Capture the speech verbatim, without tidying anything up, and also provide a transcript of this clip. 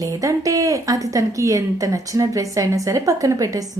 లేదంటే అది తనకి ఎంత నచ్చిన డ్రెస్ అయినా సరే పక్కన పెట్టేస్తుంది.